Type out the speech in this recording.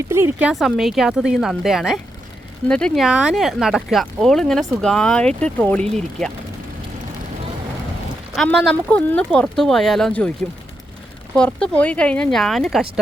വീട്ടിലിരിക്കാൻ സമ്മതിക്കാത്തത് ഈ നന്ദയാണേ. എന്നിട്ട് ഞാൻ നടക്കുക, ഓളിങ്ങനെ സുഖമായിട്ട് ട്രോളിയിലിരിക്കുക. അമ്മ നമുക്കൊന്ന് പുറത്ത് പോയാലോ എന്ന് ചോദിക്കും. പുറത്ത് പോയി കഴിഞ്ഞാൽ ഞാൻ.